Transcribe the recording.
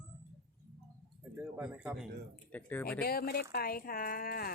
เดอร์ไปไหมครับ เด็กเดอร์ไม่ได้ เอเดอร์ไม่ได้ไปค่ะ